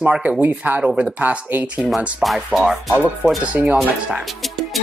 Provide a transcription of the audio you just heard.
Market we've had over the past 18 months by far. I'll look forward to seeing you all next time.